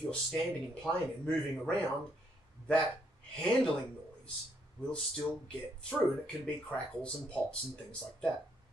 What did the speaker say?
If you're standing and playing and moving around, that handling noise will still get through, and it can be crackles and pops and things like that.